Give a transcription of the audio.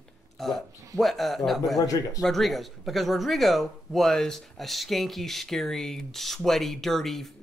Rodriguez. Rodriguez. Because Rodrigo was a skanky, scary, sweaty, dirty.